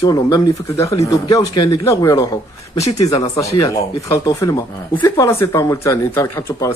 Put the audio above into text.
Même اللي فيك الداخل يذوب كاع واش كاين les glaires ويروحوا، ماشي tisane، sachets يتخلطوا في الماء. وفي باراسيتامول ثاني، انت راك حاب تشوف.